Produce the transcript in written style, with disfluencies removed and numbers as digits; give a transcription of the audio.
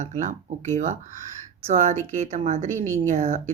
பார்க்கலாம், ஓகேவா? ஸோ அதுக்கேற்ற மாதிரி நீங்கள்.